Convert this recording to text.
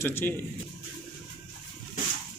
వచ్చి.